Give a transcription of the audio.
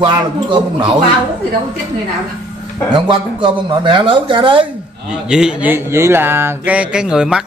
Qua là cúng cơm ông nội. Qua uống thì đâu có chết người nào đâu. Ngày hôm qua cúng cơm ông nội nè, lớn ra đấy. Vậy là cái người mắc.